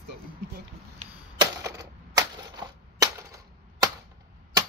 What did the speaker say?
Da unten.